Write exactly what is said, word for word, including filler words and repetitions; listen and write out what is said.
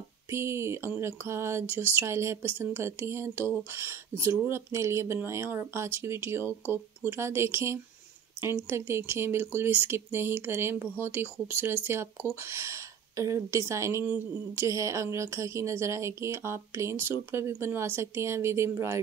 भी अंगरखा जो स्टाइल है पसंद करती हैं तो ज़रूर अपने लिए बनवाएं और आज की वीडियो को पूरा देखें, एंड तक देखें, बिल्कुल भी स्किप नहीं करें। बहुत ही खूबसूरत से आपको डिज़ाइनिंग जो है अंगरखा की नज़र आएगी। आप प्लेन सूट पर भी बनवा सकती हैं विद एम्ब्रॉयडरी।